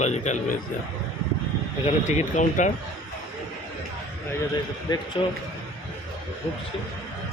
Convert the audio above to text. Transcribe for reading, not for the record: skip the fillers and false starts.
Zoological museum. এখানে ticket counter, এই যে দেখছো, ঢুকছি।